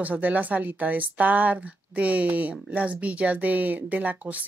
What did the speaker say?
Cosas de la salita de estar, de las villas de la cocina.